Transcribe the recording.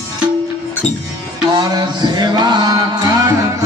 और सेवा कर।